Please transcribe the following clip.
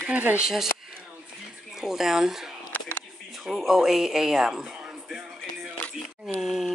I'm gonna finish it. Cool down. 2:08 a.m. Morning.